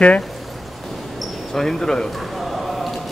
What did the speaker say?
저 힘들어요.